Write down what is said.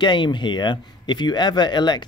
Game here, if you ever elect